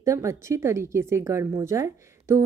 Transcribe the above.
एकदम अच्छी तरीके से गर्म हो जाए तो।